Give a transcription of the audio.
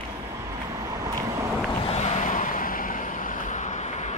(no speech)